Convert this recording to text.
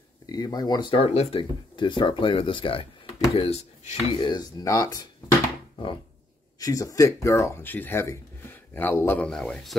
You might want to start lifting to start playing with this guy, because she is not, oh, she's a thick girl and she's heavy, and I love them that way.